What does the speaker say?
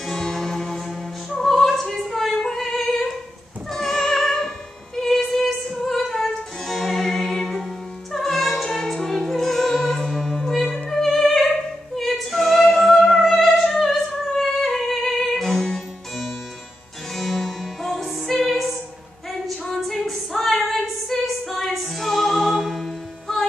Short is my way, fair, easy, smooth and plain. Turn, gentle youth, with me, eternal pleasures reign. Oh, cease, enchanting siren, cease thy song. I